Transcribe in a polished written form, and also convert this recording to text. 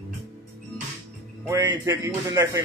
We ain't picky. What's the next thing?